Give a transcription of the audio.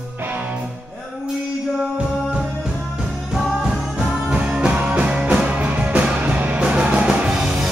And we go on and on and on and on and on.